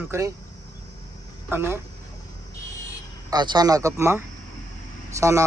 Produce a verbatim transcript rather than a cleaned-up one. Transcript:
કરી અને આ છાના કપમાં છાના.